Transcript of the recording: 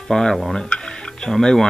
File on it. So I may wind